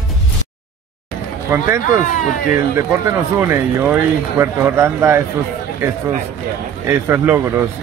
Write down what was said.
Contentos porque el deporte nos une y hoy Puerto Jordán da estos logros.